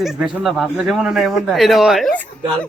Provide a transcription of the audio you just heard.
বেসনটা ভাজলে যেমন না এমন না। এটা হয়। ডাল।